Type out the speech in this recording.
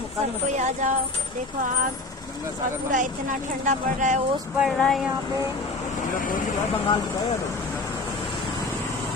सब कोई आ जाओ, देखो आग, और पूरा इतना ठंडा पड़ रहा है, ओस पड़ रहा है यहाँ पे। बंगाल।